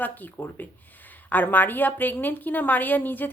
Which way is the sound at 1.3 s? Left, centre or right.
Left.